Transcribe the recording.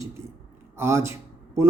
আজ।